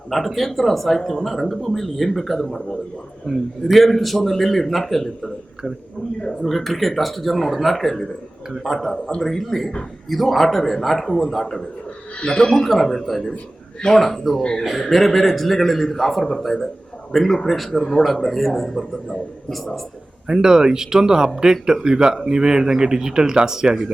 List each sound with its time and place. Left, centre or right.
0.3 s a man's voice: centre
6.4 s a man's voice: centre
12.2 s speech: centre
12.5 s a man's voice: centre
20.2 s speech: centre